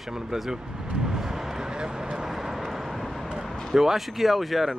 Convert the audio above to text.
Chama no Brasil. Eu acho que é o Gera.